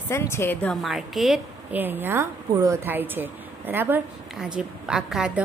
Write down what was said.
Lesson છે the market, એ અહીંયા પૂરો થાય છે, બરાબર? આજે આખા ધ.